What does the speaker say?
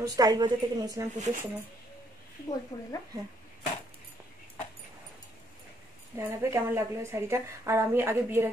Style বাজার থেকে নিয়েছিলাম পুজোর সময়। বোলপুরে না? হ্যাঁ। জানাবে কেমন লাগলো শাড়িটা। আর আমি আগে বিয়ের আগে।